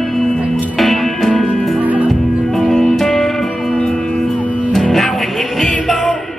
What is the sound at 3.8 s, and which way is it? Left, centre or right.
Music, left.